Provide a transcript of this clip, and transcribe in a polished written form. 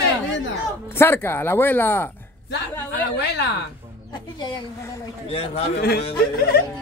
Cerca, la abuela. La abuela. Bien rápido.